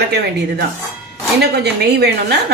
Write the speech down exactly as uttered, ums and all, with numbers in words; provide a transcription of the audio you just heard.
கலக்க வேண்டியதுதான். இன்னும் கொஞ்சம் நெய் வேணும்னா.